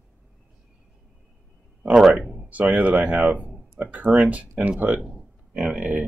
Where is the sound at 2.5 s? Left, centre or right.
Right.